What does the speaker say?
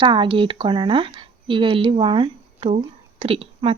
ಹಾಗೆ ಇಟ್ಕೊಳ್ಳೋಣ. ಈಗ ಇಲ್ಲಿ 1 2 3. ಮತ್ತು.